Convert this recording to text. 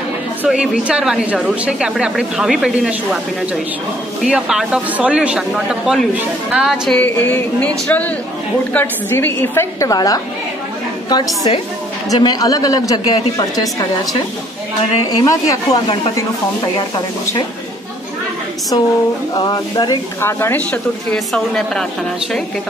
સો એ વિચારવાની જરૂર છે કે આપણે આપણી ભાવિ પેઢીને શું આપીને જઈશું. Be a part of solution, not a pollution. આ છે એ નેચરલ વુડકટ્સ જેવી ઇફેક્ટવાળા કટ્સ છે, જે મેં અલગ અલગ જગ્યાએથી પરચેસ કર્યા છે અને એમાંથી આખું આ ગણપતિનું ફોર્મ તૈયાર કરેલું છે. સો દરેક આ ગણેશ ચતુર્થીએ સૌને પ્રાર્થના છે કે.